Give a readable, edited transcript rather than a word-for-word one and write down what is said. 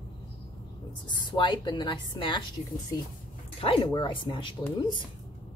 It's a swipe, and then I smashed. You can see kind of where I smashed balloons.